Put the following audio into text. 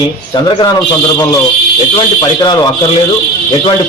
చంద్రగ్రహణం సందర్భంలో ఎటువంటి పరికరాలు అక్కర్లేదు, ఎటువంటి.